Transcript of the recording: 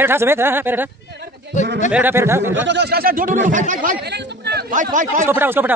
उठा सुमित, हाँ, पैर उठा, पैर उठा, पैर उठा। उसको पटा, उसको पटा।